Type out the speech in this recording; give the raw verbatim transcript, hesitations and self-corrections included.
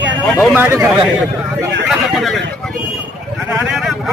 भाऊ, मागे सरका.